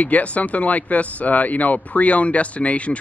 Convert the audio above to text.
Get something like this, you know, a pre-owned destination.